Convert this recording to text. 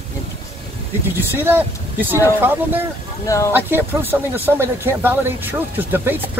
Did you see that? You see the problem there? No. I can't prove something to somebody that can't validate truth because debates.